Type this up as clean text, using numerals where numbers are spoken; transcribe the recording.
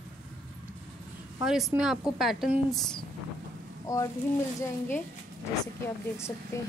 और इसमें आपको पैटर्न्स और भी मिल जाएंगे, जैसे कि आप देख सकते हैं।